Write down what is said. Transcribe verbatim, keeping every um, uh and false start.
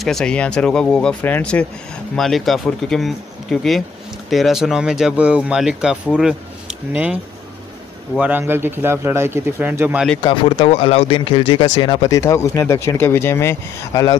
इसका सही आंसर होगा वो होगा फ्रेंड्स मालिक काफूर, क्योंकि क्योंकि तेरह सौ नौ में जब मालिक काफूर ने वारंगल के खिलाफ लड़ाई की थी फ्रेंड, जो मालिक काफूर था वो अलाउद्दीन खिलजी का सेनापति था। उसने दक्षिण के विजय में अलाउद्दीन।